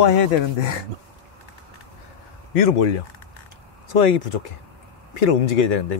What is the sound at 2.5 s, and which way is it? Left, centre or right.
Speech, left.